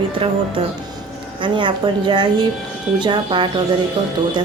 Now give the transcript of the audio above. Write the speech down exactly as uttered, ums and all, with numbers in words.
पवित्र होतं आणि आपण ज्याही पूजा पाठ वगैरे करतो त्या.